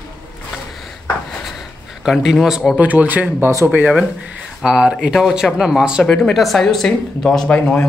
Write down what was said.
Continuous auto চলছে, বাসও পেয়ে যাবেন। আর এটা হচ্ছে আপনার মাস্টার বেডরুম, এটা সাইজও সেম 10 বাই 9।